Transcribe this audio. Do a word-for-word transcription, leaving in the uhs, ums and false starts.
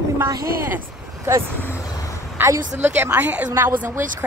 Me my hands, because I used to look at my hands when I was in witchcraft.